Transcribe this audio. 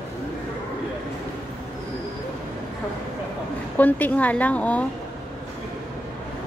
Kunti nga lang, oh.